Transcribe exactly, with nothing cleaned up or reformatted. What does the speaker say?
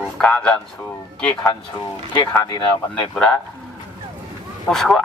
कहाँ जान्छु, के खान्छु, के खाँदिनँ भन्ने कुरा उसको।